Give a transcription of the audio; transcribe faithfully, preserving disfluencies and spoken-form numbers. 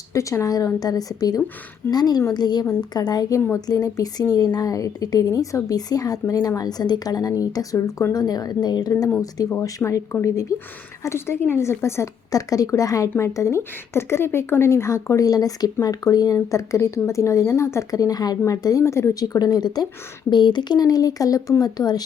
ಅಷ್ಟು ಚೆನ್ನಾಗಿರುವಂಥ ರೆಸಿಪಿ ಇದು. ನಾನಿಲ್ಲಿ ಮೊದಲಿಗೆ ಒಂದು ಕಡಾಯಿಗೆ ಮೊದಲೇ ಬಿಸಿ ನೀರನ್ನು ಇಟ್ಟಿದ್ದೀನಿ. ಸೊ ಬಿಸಿ ಆದಮೇಲೆ ನಾವು ಅಲಸಂದೆ ಕಾಳನ್ನು ನೀಟಾಗಿ ಸುಳ್ಕೊಂಡು ಒಂದು ಒಂದು ಎರಡರಿಂದ ಮೂರು ಸತಿ ವಾಶ್ ಮಾಡಿ ಇಟ್ಕೊಂಡಿದ್ದೀವಿ. ಅದ್ರ ಜೊತೆಗೆ ನಾನು ಸ್ವಲ್ಪ ಸರ್ ತರಕಾರಿ ಕೂಡ ಆ್ಯಡ್ ಮಾಡ್ತಾಯಿದ್ದೀನಿ. ತರಕಾರಿ ಬೇಕು ಅಂದರೆ ನೀವು ಹಾಕ್ಕೊಳ್ಳಿ, ಇಲ್ಲಾಂದರೆ ಸ್ಕಿಪ್ ಮಾಡ್ಕೊಳ್ಳಿ. ನಾನು ತರಕಾರಿ ತುಂಬ ತಿನ್ನೋದ್ರಿಂದ ನಾವು ತರಕಾರಿನ ಆ್ಯಡ್ ಮಾಡ್ತಾಯಿದ್ದೀನಿ ಮತ್ತು ರುಚಿ ಕೂಡ ಇರುತ್ತೆ. ಬೇ ಇದಕ್ಕೆ ನಾನಿಲ್ಲಿ ಕಲ್ಲುಪ್ಪು ಮತ್ತು ಅರಿಶಿನ.